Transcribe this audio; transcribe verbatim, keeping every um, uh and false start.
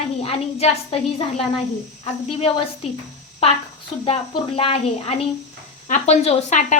नाही आणि जास्तही झाला नाही, अगदी व्यवस्थित पाकसुद्धा पुरला आहे. आणि आपण जो साठा.